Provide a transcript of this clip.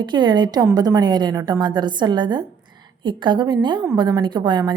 എനിക്ക് 7 to 9 മണി വരെയാണ് കേട്ടോ മദ്രസ ഉള്ളത്. ഇക്കാക്ക് പിന്നെ 9 മണിക്ക് പോയാൽ മതി.